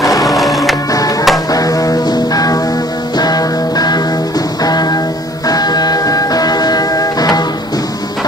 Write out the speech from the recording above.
(no speech)